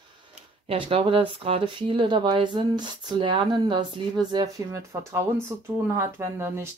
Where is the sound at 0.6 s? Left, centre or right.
Right.